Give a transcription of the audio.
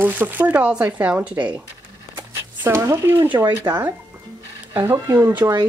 Those are the 4 dolls I found today. So I hope you enjoyed that. I hope you enjoy